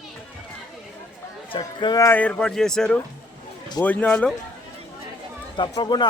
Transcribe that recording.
చక్కగా ఏర్పాటు చేశారు భోజనాలు. తప్పకుండా.